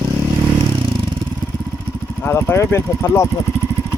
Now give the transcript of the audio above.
ต่อไปก็เป็น6,000รอบครับ